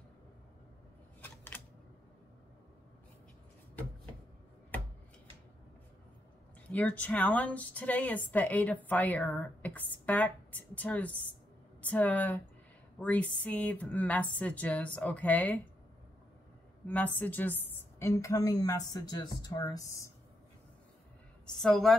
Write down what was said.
Your challenge today is the Eight of Fire. Expect to receive messages, okay? Messages, incoming messages, Taurus. So